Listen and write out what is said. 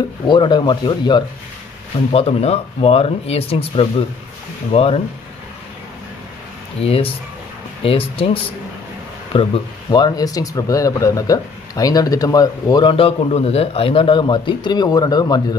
ஓராண்டாக மாற்றியவர் யார் அப்படின்னு பார்த்தோம்னா வாரன் ஹேஸ்டிங்ஸ் பிரபு. வாரன் ஹேஸ்டிங்ஸ் பிரபு. வாரன் ஹேஸ்டிங்ஸ் பிரபு தான் என்ன பண்ணுறாருனாக்கா ஐந்தாண்டு திட்டமாக ஓராண்டாக கொண்டு வந்ததை ஐந்தாண்டாக மாற்றி திரும்பி ஓராண்டாக மாற்றிடுறாரு.